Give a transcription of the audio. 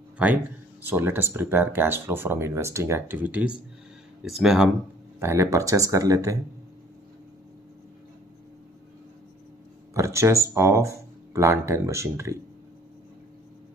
Fine. So let us prepare cash flow from investing activities. इसमें हम पहले purchase कर लेते हैं, purchase of plant and machinery.